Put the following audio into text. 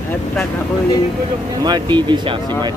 At ako'y Mar TV siya, si Mar.